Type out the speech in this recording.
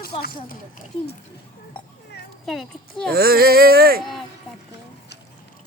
পছন্দ করি। কি? এই, এই, এই।